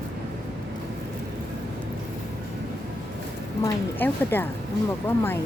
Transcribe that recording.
ใหม่แอลกระดาษมันบอกว่าใหม่